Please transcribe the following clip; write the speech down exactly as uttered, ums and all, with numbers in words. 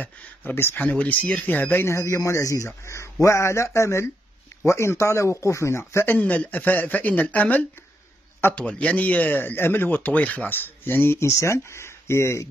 ربي سبحانه هو اللي يسير فيها، باينة هذه يما العزيزة. وعلى أمل وان طال وقوفنا فان فان الأمل أطول، يعني الأمل هو الطويل خلاص، يعني إنسان.